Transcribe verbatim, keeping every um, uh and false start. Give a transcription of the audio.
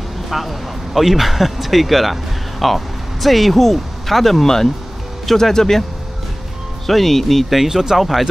一八二号。哦，一八这个啦，哦，这一户它的门就在这边，所以你你等于说招牌。